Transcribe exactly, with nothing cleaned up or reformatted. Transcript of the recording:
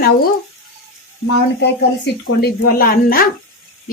ನಾವು ಮಾವಿನಕಾಯಿ ಕಲಸಿಟ್ಕೊಂಡಿದ್ವಲ್ಲ ಅನ್ನ.